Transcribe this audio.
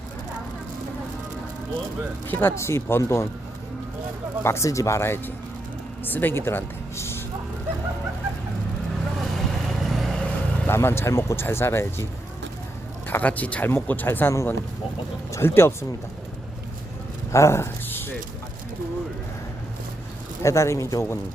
피같이 번 돈 막 쓰지 말아야지. 쓰레기들한테. 씨. 나만 잘 먹고 잘 살아야지. 다 같이 잘 먹고 잘 사는 건 절대 없습니다. 아, 씨. 배달의 민족은.